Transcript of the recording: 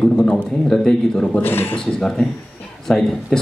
गुनगुनाउँथेँ र त्यही गीतहरू बजाउने कोसिस गर्थेँ। सायद।